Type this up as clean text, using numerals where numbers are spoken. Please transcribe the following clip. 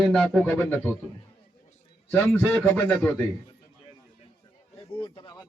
નાખવું ખબર નથી હોતું, ચમશે ખબર નથી હોતી.